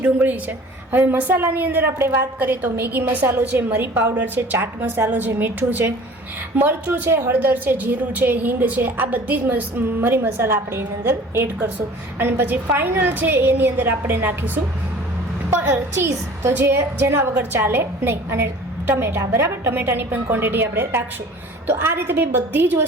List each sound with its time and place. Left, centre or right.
0.0 s a woman's voice: right
16.0 s a woman's voice: right